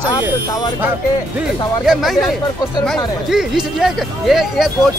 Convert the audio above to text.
चाहिए। सावरकर के जी, ये मैं नहीं पर क्वेश्चन उठा रहे हैं। जी, इसलिए ये।